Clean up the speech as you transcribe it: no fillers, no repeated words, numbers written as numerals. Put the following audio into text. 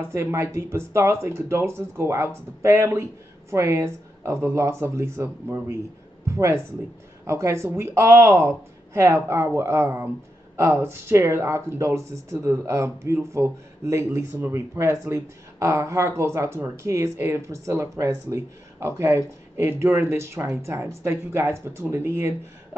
Said, my deepest thoughts and condolences go out to the family, friends of the loss of Lisa Marie Presley. Okay, so we all have our shared our condolences to the beautiful late Lisa Marie Presley. Heart goes out to her kids and Priscilla Presley, okay, and during this trying times. Thank you guys for tuning in.